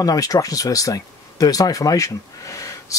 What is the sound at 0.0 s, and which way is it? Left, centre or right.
Speech, left.